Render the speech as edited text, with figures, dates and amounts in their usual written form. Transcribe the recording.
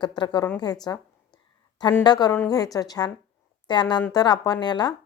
एकत्र करून घ्यायचं, थंड करून घ्यायचं छान. त्यानंतर आपण याला.